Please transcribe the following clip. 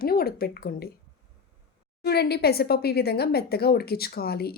ఉడకపెట్టుకోండి. చూడండి, పెసరపప్పు ఈ విధంగా మెత్తగా ఉడికించుకోవాలి.